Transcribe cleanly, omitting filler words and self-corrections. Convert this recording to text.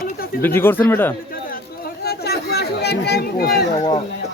বিক্রি করছেন বেটা?